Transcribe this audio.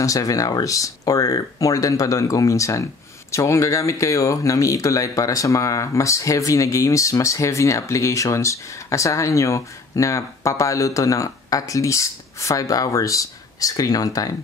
Ng 7 hours or more than pa doon kung minsan. So kung gagamit kayo ng Mi 8 Lite para sa mga mas heavy na games, mas heavy na applications, asahan nyo na papalo to ng at least 5 hours screen on time.